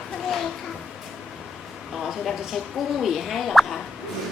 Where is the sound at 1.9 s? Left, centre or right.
Centre.